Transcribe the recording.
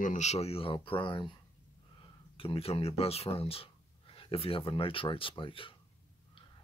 I'm going to show you how Prime can become your best friends if you have a nitrite spike.